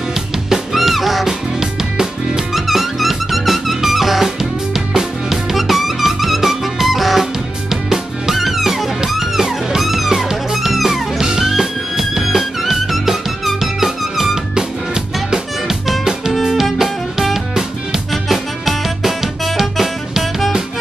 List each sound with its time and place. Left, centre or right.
0.7 s music: centre
1.2 s music: centre
16.0 s music: centre
16.3 s music: centre